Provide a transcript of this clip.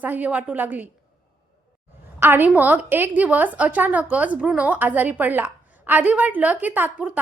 असह्य वाटू लागली. आणि मग एक दिवस अचानकच ब्रुनो आजारी पडला. आधी वाटलं की तात्पुरता.